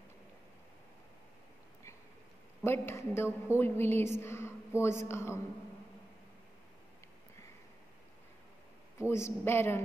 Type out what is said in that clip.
But the whole village was barren.